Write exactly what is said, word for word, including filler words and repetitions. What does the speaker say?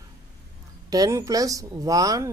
Ten plus one.